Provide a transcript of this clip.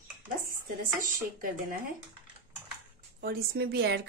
बस इस तरह से शेक कर देना है। और इसमें भी ऐड।